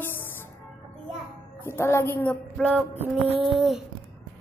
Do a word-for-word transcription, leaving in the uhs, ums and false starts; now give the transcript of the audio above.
Kita lagi ngevlog ini.